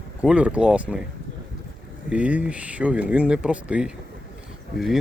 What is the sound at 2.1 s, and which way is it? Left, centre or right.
Speech, centre.